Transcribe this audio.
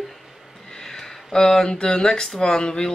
And the next one will